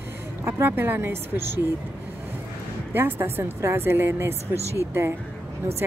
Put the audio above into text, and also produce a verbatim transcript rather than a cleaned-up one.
Aproape la nesfârșit. De asta sunt frazele nesfârșite. Nu.